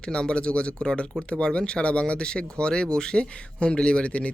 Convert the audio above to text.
নাম্বারে যোগাযোগ করে অর্ডার করতে পারবেন। সারা বাংলাদেশে ঘরে বসে হোম ডেলিভারিতে নিতে।